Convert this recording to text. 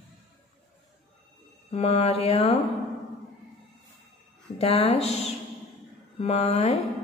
Maria dash my.